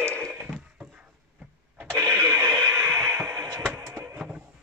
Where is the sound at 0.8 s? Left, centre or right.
Right.